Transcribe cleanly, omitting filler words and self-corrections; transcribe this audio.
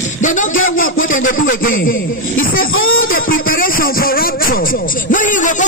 They no get work what they do again. He said all the preparation for rapture. When he go.